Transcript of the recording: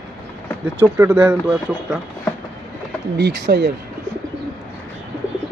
যে চোখটা একটু দেখা দেন তোমার চোখটা। বিগ সাইজের।